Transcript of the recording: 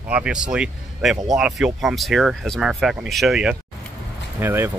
Obviously, they have a lot of fuel pumps here. As a matter of fact, let me show you. Yeah, they have a